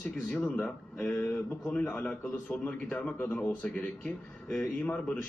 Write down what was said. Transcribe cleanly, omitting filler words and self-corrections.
Yılında bu konuyla alakalı sorunları gidermek adına olsa gerek ki imar barışı.